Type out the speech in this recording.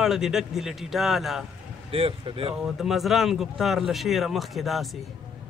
دې ډک دي له ټیټاله. ډېر ښه، ډېر. او د مزران ګفتار له شعره مخکې داسې.